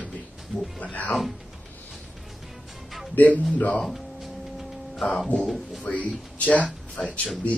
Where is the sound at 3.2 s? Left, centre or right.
Left.